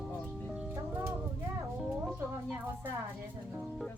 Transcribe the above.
ออก ต้องรอของย่าโอ้ตัวเอาเนี่ยเอาซาเด้ซั่นเนาะ